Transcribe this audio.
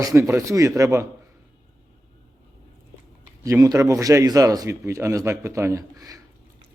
Не працює, йому треба вже і зараз відповідь, а не знак питання.